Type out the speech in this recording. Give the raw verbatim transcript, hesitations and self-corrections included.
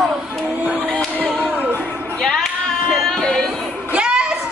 Yeah! Yes!